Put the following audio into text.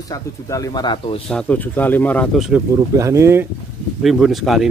1.500.000. Rp1.500.000 ini rimbun sekali.